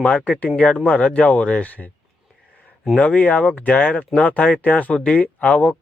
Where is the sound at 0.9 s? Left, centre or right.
Left.